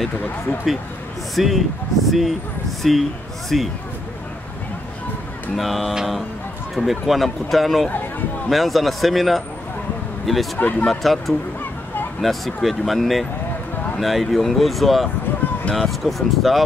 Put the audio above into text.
Inaitwa kwa kifupi CCCC. Na tumekuwa na mkutano, tumeanza na semina ile siku ya Jumatatu na siku ya Jumanne, na iliongozwa na askofu mstaafu.